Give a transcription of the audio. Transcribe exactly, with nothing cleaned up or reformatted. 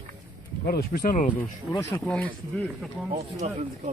Qardaş, bir sən orada dur. Ora Şotlandın üstüdür. Şotlandın üstüdür.